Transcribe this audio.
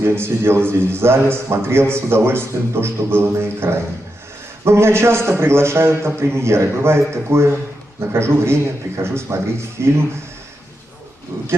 Сидел здесь в зале, смотрел с удовольствием то, что было на экране. Но меня часто приглашают на премьеры. Бывает такое, нахожу время, прихожу смотреть фильм.